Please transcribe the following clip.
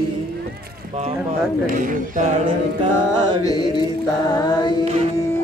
ಬಾಬಾ ಕರೆಯುತ್ತಾಳೆ ಕಾವೇರಿ ತಾಯಿ.